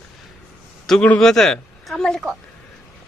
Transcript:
तू कुण को छे? कमल को।